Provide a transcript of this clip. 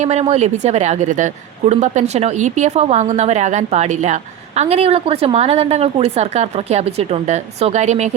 നിയമനമോ ലഭിച്ചവരാകരുത്. കുടുംബ പെൻഷനോ EPFO വാങ്ങുന്നവരാകാൻ പാടില്ല. അങ്ങനെയുള്ള കുറച്ച് മാനദണ്ഡങ്ങൾ കൂടി സർക്കാർ പ്രഖ്യാപിച്ചിട്ടുണ്ട്. സ്വകാര്യ മേഖല.